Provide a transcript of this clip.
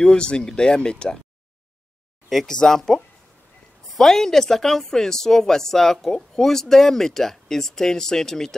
Using diameter. Example, find the circumference of a circle whose diameter is 10 cm.